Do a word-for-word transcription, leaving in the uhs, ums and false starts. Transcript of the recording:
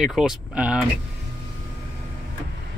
Of course, um,